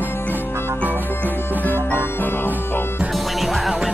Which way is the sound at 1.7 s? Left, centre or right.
Left.